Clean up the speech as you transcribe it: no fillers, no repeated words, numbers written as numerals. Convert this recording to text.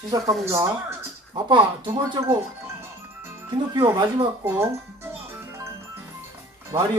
시작합니다. 아빠 두 번째 공. 키노피오 마지막 공. 마리오.